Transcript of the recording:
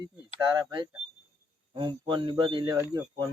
સારા ભાઈ હતા. હું ફોનની બધી લેવા ગયો ફોન.